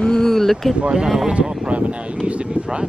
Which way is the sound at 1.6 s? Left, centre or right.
Right.